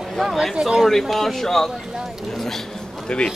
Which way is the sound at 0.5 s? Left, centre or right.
Centre.